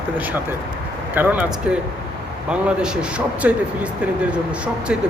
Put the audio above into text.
আপনাদের সাথে, কারণ আজকে বাংলাদেশের সবচাইতে ফিলিস্তিনিদের জন্য সবচাইতে।